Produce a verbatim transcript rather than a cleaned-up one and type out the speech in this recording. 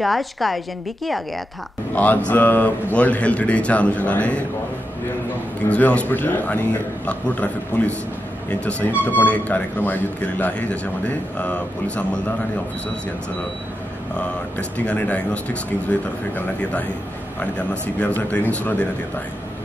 जांच का आयोजन भी किया गया था. आज वर्ल्ड हेल्थ डेच्या अनुषंगाने किंग्जवे हॉस्पिटल आणि नागपूर ट्रॅफिक पोलीस यांच्या संयुक्तपणे एक कार्यक्रम आयोजित केलेला आहे, ज्याच्यामध्ये पोलीस अंमलदार आणि ऑफिसर्स यांचं टेस्टिंग आणि डायग्नॉस्टिक्स किंग्जवेतर्फे करण्यात येत आहे आणि त्यांना सी पी आरचं ट्रेनिंगसुद्धा देण्यात येत आहे.